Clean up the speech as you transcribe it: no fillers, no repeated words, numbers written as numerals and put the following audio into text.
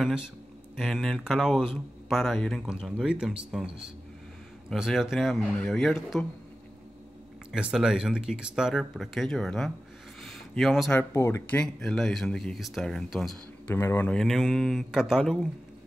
En el calabozo para ir encontrando ítems. Entonces, eso ya tenía medio abierto. Esta es la edición de Kickstarter por aquello, ¿verdad? Y vamos a ver por qué es la edición de Kickstarter. Entonces, primero, bueno, viene un catálogo.